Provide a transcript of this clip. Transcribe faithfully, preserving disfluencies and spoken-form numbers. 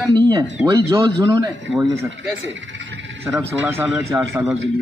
नहीं है, वही जोश जुनून है। वही है सर। कैसे? सर अब सोलह साल हुए, चार साल और।